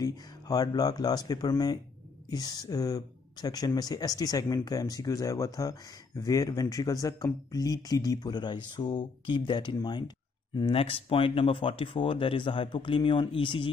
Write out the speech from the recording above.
Heart block last paper में इस section में से ST segment का MCQs आया हुआ था, where ventricles are completely depolarized, so keep that in mind. Next point number 44, that is the hypokalemia on ECG.